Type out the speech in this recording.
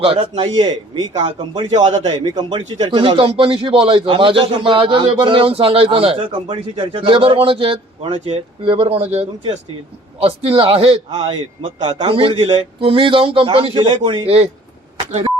पडत नाहीये. मी कंपनीच्या वादात आहे. मी कंपनीची चर्चा तुम्ही चालू आहे. कंपनीशी बोलायचं, माझ्याशी, माझ्या लेबरने येऊन सांगायचं नाही. आमचं कंपनीशी चर्चा चालू आहे. लेबर कोणाचे आहेत? कोणाचे आहेत? लेबर कोणाचे आहेत? तुमचे असतील. असतील ना, आहेत. हा, आहेत. मग काम कोणी दिलंय? तुम्ही जाऊन कंपनीशी दिलंय कोणी? ए.